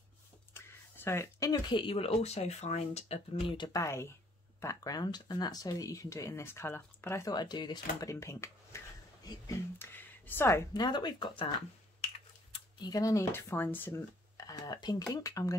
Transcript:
So in your kit you will also find a Bermuda Bay background, and that's so that you can do it in this colour, but I thought I'd do this one but in pink. So now that we've got that, you're going to need to find some pink ink. I'm going